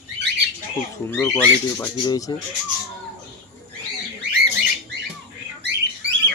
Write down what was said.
খুব সুন্দর কোয়ালিটির পাখি রয়েছে।